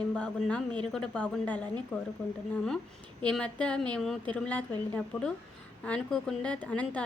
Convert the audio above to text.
మేము బాగున్నాం, మీరు కూడా బాగుండాలని కోరుకుంటున్నాము. ఈ మధ్య మేము తిరుమలకి వెళ్ళినప్పుడు అనుకోకుండా అనంత.